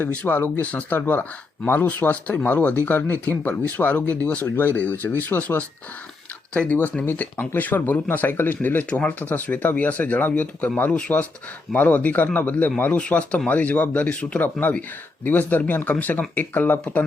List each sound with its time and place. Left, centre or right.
0.0 s speech: centre